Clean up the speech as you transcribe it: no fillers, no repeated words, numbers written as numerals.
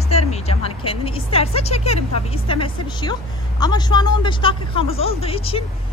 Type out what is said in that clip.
Göstermeyeceğim. Hani kendini isterse çekerim tabii. İstemezse bir şey yok. Ama şu an 15 dakikamız olduğu için.